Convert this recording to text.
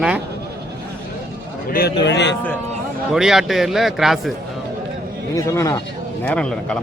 கொடியாட்டு வழி. கொடியாட்டு இல்லை கிராஸு. நீங்கள் சொல்லுங்கண்ணா, நேரம் இல்லை, கிளம்ப.